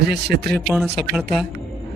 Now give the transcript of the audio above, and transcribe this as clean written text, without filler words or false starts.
કાર્યક્ષેત્રે પણ સફળતા.